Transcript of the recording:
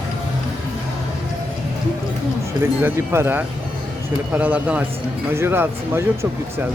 Şöyle güzel bir para. Şöyle paralardan açsın. Majörü atsın. Majör çok yükseldi.